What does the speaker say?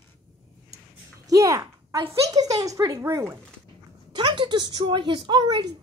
Yeah, I think his day is pretty ruined. Time to destroy his already